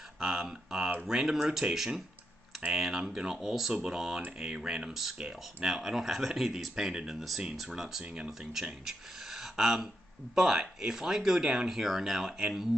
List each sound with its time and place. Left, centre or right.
0.2 s speech: centre
5.7 s speech: centre
6.7 s speech: centre
8.0 s speech: right
8.3 s speech: centre